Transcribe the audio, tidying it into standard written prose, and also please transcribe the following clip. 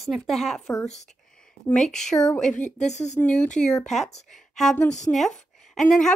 Sniff the hat first. Make sure if this is new to your pets, have them sniff, and then have